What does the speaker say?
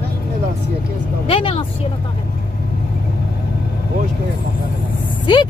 Nem melancia aqui, Nem melancia não tá vendo. Hoje que eu ia comprar melancia.